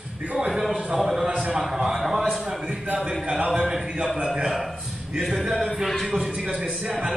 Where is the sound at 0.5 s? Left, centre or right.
Centre.